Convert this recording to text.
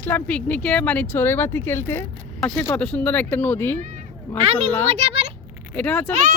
আসলাম পিকনিকে, মানে চড়ুইভাতি খেলতে। পাশে কত সুন্দর একটা নদী, মাশাআল্লাহ। এটা হচ্ছে।